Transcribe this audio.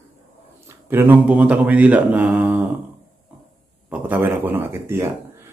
Pero nung pumunta ko Manila na papatawid ako ng aking tiya.